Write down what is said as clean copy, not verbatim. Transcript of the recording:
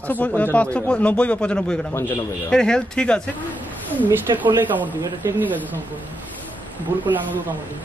590 বা 95 গ্রাম। 95 গ্রাম। এর হেলথ ঠিক আছে। মিস্টেক করলেই কামড় দিবে, এটা টেকনিক আছে সম্পূর্ণ, ভুল করলে আমাকেও কামড় দিবে।